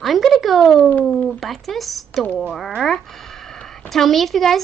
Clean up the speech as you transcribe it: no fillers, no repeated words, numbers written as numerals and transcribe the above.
I'm gonna go back to the store. Tell me if you guys